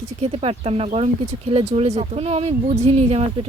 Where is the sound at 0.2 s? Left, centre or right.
Right.